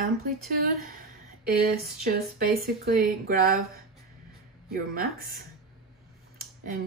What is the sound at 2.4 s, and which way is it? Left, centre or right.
Speech, right.